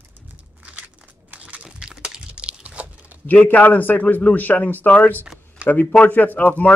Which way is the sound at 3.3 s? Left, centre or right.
Left.